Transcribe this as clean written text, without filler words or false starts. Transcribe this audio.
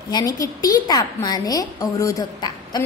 યાની કે ટી તાપમાને અવરોધકતા. તમને.